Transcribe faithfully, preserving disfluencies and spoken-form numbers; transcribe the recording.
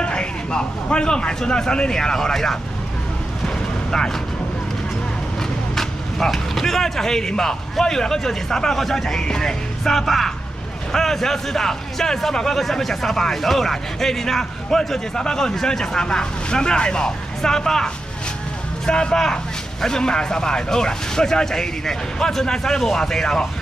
虾仁无？我跟你讲，买剩啊三个尔啦，好来啦，来。好，你讲爱食虾仁无？我又来阁招一个三百块，啥食虾仁的？三百。还有谁要知道？现在三百块，阁啥物食三百的？好来，虾仁啊，我招一个三百块，是啥物食三百？人要来无？三百，三百，还不买三百的，好来，阁啥食虾仁的？我剩来三个无偌济啦吼。